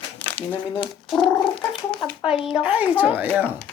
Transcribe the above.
민우 민우. 아빠 이렇게. 아이, 좋아요.